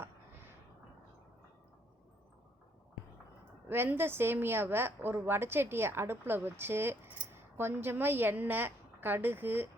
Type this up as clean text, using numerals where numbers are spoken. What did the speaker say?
வெந்த சேமியாவை ஒரு வடைச்சட்டியை அடுப்பில் வச்சு கொஞ்சமாக எண்ணெய், கடுகு,